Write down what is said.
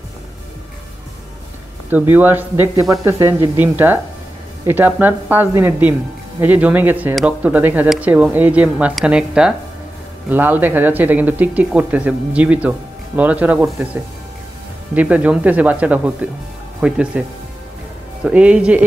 তো ভিউয়ার্স দেখতে পারতেছেন যে ডিমটা, এটা আপনার 5 দিনের ডিম, এই যে জমে গেছে, রক্তটা দেখা যাচ্ছে, এবং এই যে মাঝখানে একটা লাল দেখা যাচ্ছে, এটা কিন্তু টিকটিক করতেছে, জীবিত, লড়াচড়া করতেছে, ডিমটা জমতেছে, বাচ্চাটা হইতেছে। তো এই যে।